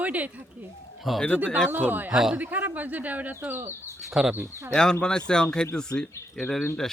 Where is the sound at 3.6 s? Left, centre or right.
Right.